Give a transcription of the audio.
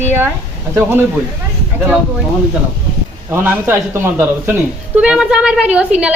হয়। আচ্ছা, ওখানে বই দিলাম, ওখানে দিলাম। এখন আমি তো আইছি তোমার দ্বারা, বুঝছো নি? তুমি আমার জামাইয়ের বাড়িও চিনা।